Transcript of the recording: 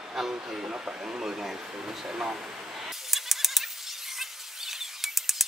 Ăn thì nó khoảng 10 ngày thì nó sẽ non.